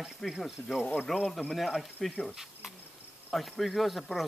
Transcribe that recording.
Akipihos do, odol do mene akipihos. Akipihos.